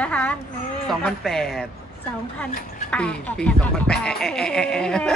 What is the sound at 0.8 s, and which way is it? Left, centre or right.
Speech, centre.